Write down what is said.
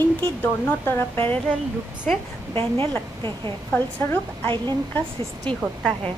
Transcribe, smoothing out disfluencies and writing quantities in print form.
इनकी दोनों तरफ पैरेलल रूप से बहने लगते हैं, फलस्वरूप आइलैंड का सृष्टि होता है।